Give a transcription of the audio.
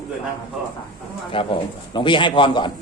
ด้วยนะพ่อ ครับผมหลวงพี่ให้พรก่อน